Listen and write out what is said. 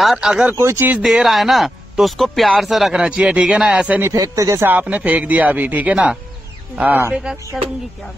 यार अगर कोई चीज दे रहा है ना तो उसको प्यार से रखना चाहिए, ठीक है ना? ऐसे नहीं फेंकते जैसे आपने फेंक दिया अभी, ठीक है ना? हाँ। करूंगी क्या?